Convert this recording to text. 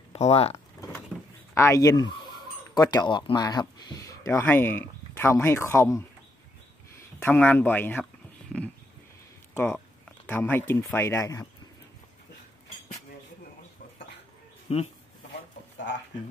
เพราะว่า อายเย็น ก็จะออกมาครับ จะให้ทำให้คอม ทำงานบ่อยนะครับ ก็ ทำให้กินไฟได้นะครับ